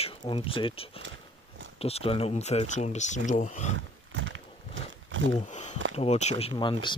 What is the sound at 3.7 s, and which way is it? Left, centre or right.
Wild animals, right.